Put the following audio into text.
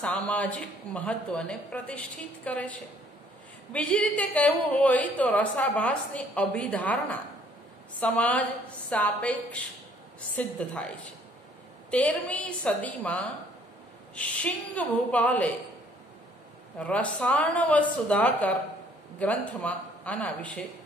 સામાજિક મહત્વને પ્રતિષ્ઠિત કરે છે. બીજી રીતે કહેવું હોય તો રસાભાસની અભિધારણા સમાજ સાપેક્ષ સિદ્ધ થાય છે. 13મી સદીમાં શિંગ ભૂપાલે રસાર્ણવ સુધાકર ગ્રંથમાં આના વિશે.